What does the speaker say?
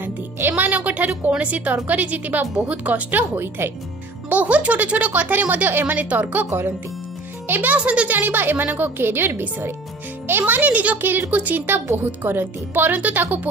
ଏମାନଙ୍କ ଠାରୁ କୌଣସି ତର୍କରେ ଜିତିବା ବହୁତ କଷ୍ଟ ହୋଇଥାଏ। ବହୁତ ଛୋଟ ଛୋଟ କଥାରେ ମଧ୍ୟ ଏମାନେ ତର୍କ କରନ୍ତି। ଏବେ ଆସନ୍ତୁ ଜାଣିବା ଏମାନଙ୍କ କ୍ୟାରିୟର ବିଷୟରେ। ଏମାନେ ନିଜ କ୍ୟାରିୟରକୁ ଚିନ୍ତା ବହୁତ କରନ୍ତି, ପରନ୍ତୁ ତାକୁ।